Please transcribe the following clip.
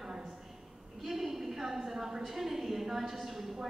Giving becomes an opportunity and not just a requirement.